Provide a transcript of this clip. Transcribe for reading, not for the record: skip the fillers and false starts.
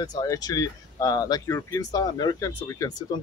Are actually like European style, American, so we can sit on.